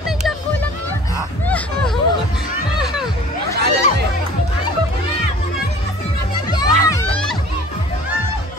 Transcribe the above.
Nandiyan kulang.